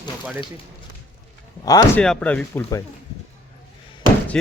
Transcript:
આ છે આપણા વિપુલભાઈ.